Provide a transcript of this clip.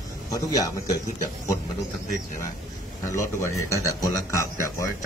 เพราะทุกอย่างมันเกิดขึ้นจากคนมนุษย์ทั้งสิ้นใช่ไหมถ้าลดอุบัติเหตุก็จากคนละขับจากบริ